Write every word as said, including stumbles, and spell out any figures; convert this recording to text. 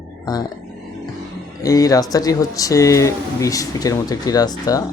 এই রাস্তাটি হচ্ছে বিশ ফিটের মতো একটি রাস্তা।